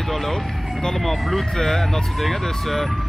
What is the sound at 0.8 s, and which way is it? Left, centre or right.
Speech, centre.